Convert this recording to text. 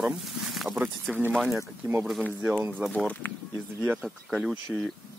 Обратите внимание, каким образом сделан забор из веток, колючей.